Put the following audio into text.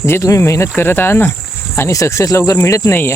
जे तुम्ही मेहनत करत आहात ना आणि सक्सेस लवकर मिळत नाही आहे.